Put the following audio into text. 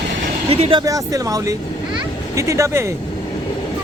किती डबे असतील माऊली? किती डबे?